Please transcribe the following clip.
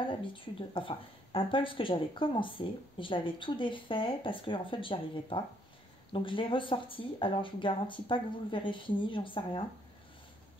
L'habitude, enfin un pulse que j'avais commencé et je l'avais tout défait parce que en fait j'y arrivais pas. Donc je l'ai ressorti. Alors je vous garantis pas que vous le verrez fini, j'en sais rien.